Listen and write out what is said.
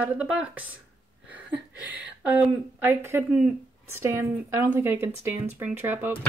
Out of the box. I couldn't stand, I don't think I can stand Springtrap up.